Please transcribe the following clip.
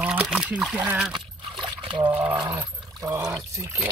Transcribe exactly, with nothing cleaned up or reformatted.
Oh, fishing cat. Oh, oh, C K.